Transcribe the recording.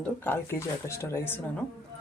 ಒಂದು 1/4 kg ಆಗಷ್ಟು rice ನಾನು.